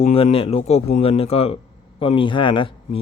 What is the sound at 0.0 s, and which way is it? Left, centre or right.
Speech, left.